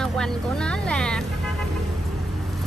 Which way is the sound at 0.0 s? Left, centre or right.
Centre.